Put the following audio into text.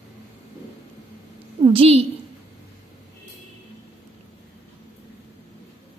G.